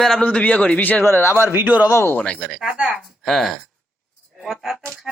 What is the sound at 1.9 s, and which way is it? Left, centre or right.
Speech, left.